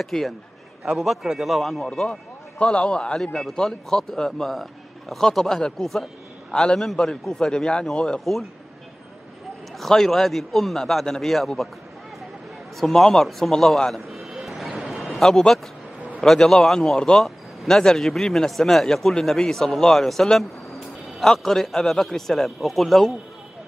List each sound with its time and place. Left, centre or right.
0.0 s a man's voice: centre
2.6 s a man's voice: centre
9.8 s a man's voice: centre
12.8 s a man's voice: centre
14.0 s vehicle: centre
14.9 s a sound: centre
15.2 s a man's voice: centre